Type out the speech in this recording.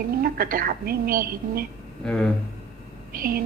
นในกระดาษนี่แม่เห็นไหม เออ แม่เห็น